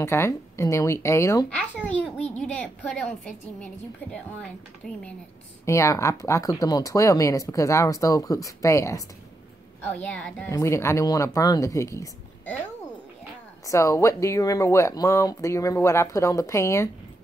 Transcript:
Okay, and then we ate them. Actually, you didn't put it on 15 minutes. You put it on 3 minutes. Yeah, I cooked them on 12 minutes because our stove cooks fast. Oh, yeah, it does. And I didn't want to burn the cookies. Oh, yeah. So what do you remember what, Mom, do you remember what I put on the pan?